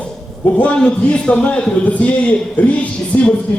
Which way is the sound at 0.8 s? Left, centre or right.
Centre.